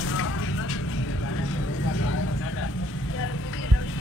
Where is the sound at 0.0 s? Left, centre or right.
Left.